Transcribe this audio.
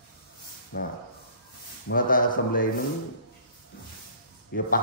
ណា មើលតែសំឡេងហ្នឹងវាប៉ះ។